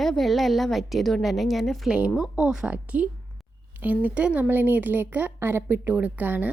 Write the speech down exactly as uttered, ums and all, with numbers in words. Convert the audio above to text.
വെള്ളമെല്ലാം വറ്റിയത് കൊണ്ട് തന്നെ ഞാൻ ഫ്ലെയിം ഓഫാക്കി. എന്നിട്ട് നമ്മളിനി ഇതിലേക്ക് അരപ്പിട്ട് കൊടുക്കുകയാണ്.